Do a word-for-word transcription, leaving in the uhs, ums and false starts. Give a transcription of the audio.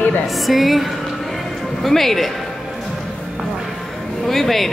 See? We made it. We made it.